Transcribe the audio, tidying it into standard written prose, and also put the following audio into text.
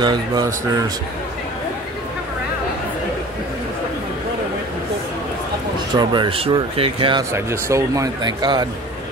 Ghostbusters. Strawberry Shortcake House. I just sold mine, thank God.